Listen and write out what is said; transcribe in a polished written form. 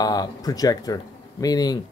projector, meaning